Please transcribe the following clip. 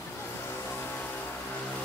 (no speech)